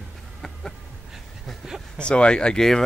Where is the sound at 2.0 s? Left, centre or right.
Centre.